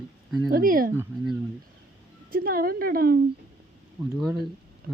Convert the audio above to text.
മതിയോ? അതിനത് മതി. ഇച്ചിരി നിറണ്ടടാ. ഒരുപാട്.